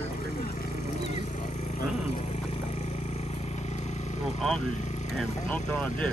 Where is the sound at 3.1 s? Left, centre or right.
Left.